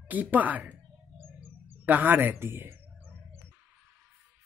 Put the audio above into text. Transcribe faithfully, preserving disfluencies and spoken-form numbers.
Keeper कहाँ रहती है?